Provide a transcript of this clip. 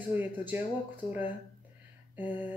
To dzieło, które